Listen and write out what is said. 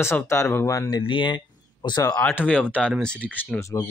10 अवतार भगवान ने लिए हैं, उस 8वें अवतार में श्री कृष्ण उस भगवान।